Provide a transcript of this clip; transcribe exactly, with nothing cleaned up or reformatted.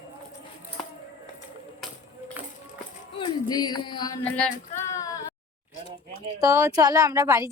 তো চলো আমরা বাড়ি।